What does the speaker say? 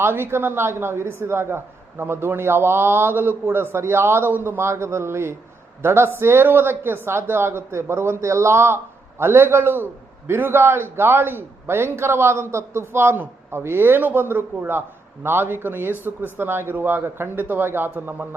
ನಾವಿಕನನ್ನಾಗಿ ನಾವು ಇರಿಸಿದಾಗ ನಮ್ಮ ದೋಣಿ ಯಾವಾಗಲೂ ಕೂಡ ಸರಿಯಾದ ಒಂದು ಮಾರ್ಗದಲ್ಲಿ ದಡ ಸೇರುವುದಕ್ಕೆ ಸಾಧ್ಯ ಆಗುತ್ತೆ. ಬರುವಂಥ ಎಲ್ಲ ಅಲೆಗಳು, ಬಿರುಗಾಳಿ, ಗಾಳಿ, ಭಯಂಕರವಾದಂಥ ತುಫಾನು ಅವೇನು ಬಂದರೂ ಕೂಡ ನಾವಿಕನು ಯೇಸು ಕ್ರಿಸ್ತನಾಗಿರುವಾಗ ಖಂಡಿತವಾಗಿ ಆತ ನಮ್ಮನ್ನು.